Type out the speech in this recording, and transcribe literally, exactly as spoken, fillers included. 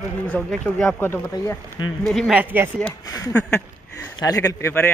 Release हो गया, क्योंकि आपको तो पता ही है मेरी मैथ कैसी है। साले कल पेपर है।